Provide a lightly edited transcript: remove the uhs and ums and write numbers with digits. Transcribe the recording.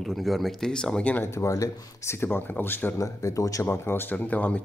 Olduğunu görmekteyiz. Ama genel itibariyle Citibank'ın alışlarını ve Deutsche Bank'ın alışlarını devam.